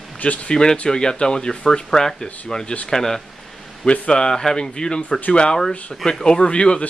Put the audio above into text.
Just a few minutes ago, you got done with your first practice. You want to just kind of, with having viewed them for 2 hours, a quick overview of the